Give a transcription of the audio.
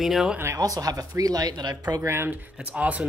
And I also have a 3 light that I've programmed that's also in